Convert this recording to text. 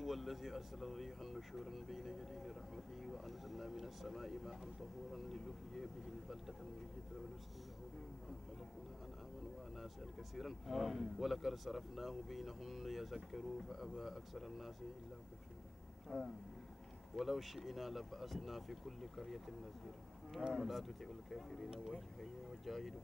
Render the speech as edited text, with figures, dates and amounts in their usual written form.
هو الذي أرسل الريح نشورا بين يدي رحمته وأنزلنا من السماء ماء طهورا لنحيي به البلدة ميتا ونسقيه مما خلقنا أنعاما وأناسيا كثيرا. ولقد صرفناه بينهم ليذكروا فأبى أكثر الناس إلا كفورا. ولو شئنا لبعثنا في كل قرية نذيرا. ولا تطع الكافرين وجاهدهم.